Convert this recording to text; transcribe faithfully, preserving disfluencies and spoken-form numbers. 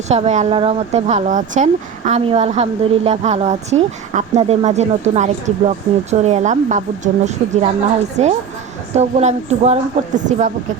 সবাই আল্লাহর রহমতে ভালো আছেন। আমিও আলহামদুলিল্লাহ ভালো আছি। আপনাদের মাঝে নতুন আরেকটি ব্লগ নিয়ে চলে এলাম। বাবুর জন্য সুজি রান্না হয়েছে, তো ওগুলো আমি একটু গরম করতেছি বাবুকে।